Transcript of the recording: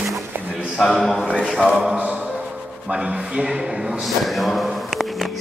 En el Salmo rezábamos: manifiéstanos, Señor, tu